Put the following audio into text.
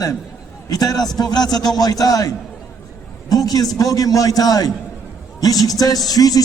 I teraz powraca do Muay Thai. Bóg jest Bogiem Muay Thai. Jeśli chcesz ćwiczyć